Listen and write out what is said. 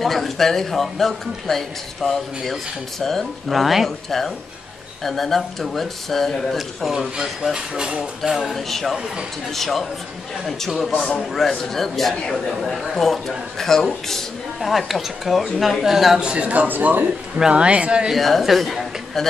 And it was very hot. No complaints as far as the meal's concerned. Right. The hotel. And then afterwards, the four of us went for a walk down the shop, up to the shops, and two of our old residents bought coats. I've got a coat now. And Nancy's got one. Right. Yeah. So And